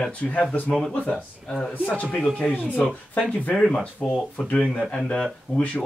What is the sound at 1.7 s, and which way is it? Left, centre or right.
Speech, left.